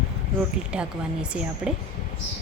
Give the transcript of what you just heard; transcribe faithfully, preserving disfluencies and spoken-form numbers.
રોટલી ઢાંકવાની છે આપણે.